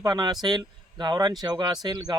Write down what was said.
पाना असेल, गावरान शेवगा असेल.